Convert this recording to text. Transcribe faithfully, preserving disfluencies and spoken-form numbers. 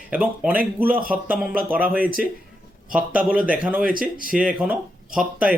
এবং অনেকগুলো হত্যা মামলা করা হয়েছে, হত্যা বলে দেখানো হয়েছে, সে এখনও হত্যায়।